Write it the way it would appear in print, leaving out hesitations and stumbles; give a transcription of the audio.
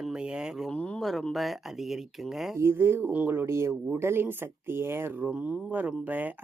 தன்மையை ரொம்ப ரொம்ப அதிகரிக்குங்க. இது உங்களுடைய உடலின் சக்தியை ரொம்ப ரொம்ப